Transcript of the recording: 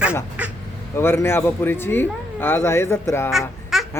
सांगा, वर्णे आबापुरीची आज आहे जत्रा.